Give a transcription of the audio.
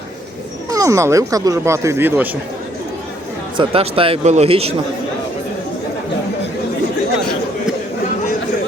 Ну, наливка дуже багато відвідувачів. Це теж так якби логічно.